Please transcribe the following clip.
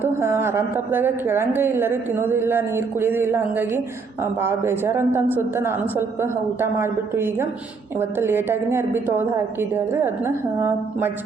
ಆರಾಮ್ ತಪ್ಪಿದಾಗ ಕೇಳಂಗೆ ಇಲ್ಲ ರೀ, ತಿನ್ನೋದಿಲ್ಲ, ನೀರು ಕುಡಿಯೋದು ಇಲ್ಲ. ಹಾಗಾಗಿ ಭಾಳ ಬೇಜಾರು ಅಂತ ಅನ್ಸುತ್ತೆ. ನಾನು ಸ್ವಲ್ಪ ಊಟ ಮಾಡಿಬಿಟ್ಟು ಈಗ ಇವತ್ತು ಲೇಟಾಗಿಯೇ ಅರ್ಬಿ ತೊಳೆದು ಹಾಕಿದ್ದೆ ಅಲ್ರಿ, ಅದನ್ನ ಮಡ್ಚಿ.